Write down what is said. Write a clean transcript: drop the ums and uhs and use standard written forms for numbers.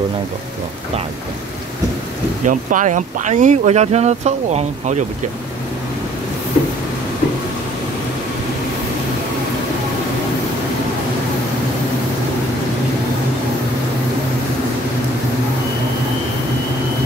那个大鱼，用80801，我小圈的车王，好久不见。